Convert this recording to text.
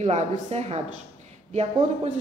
Lábios cerrados. De acordo com os